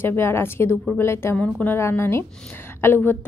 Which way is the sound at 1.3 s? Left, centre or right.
Centre.